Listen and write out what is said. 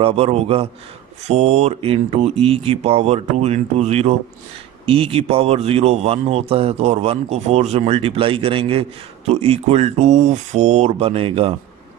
बराबर होगा 4 इंटू ई की पावर 2 इंटू 0। ई की पावर 0 1 होता है, तो और 1 को 4 से मल्टीप्लाई करेंगे तो इक्वल टू 4 बनेगा।